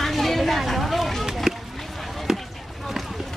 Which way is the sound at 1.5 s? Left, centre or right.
Centre.